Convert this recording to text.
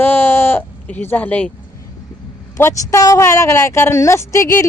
ही झालंय, पछतावा व्हायला लागलाय, कारण नसते गेली.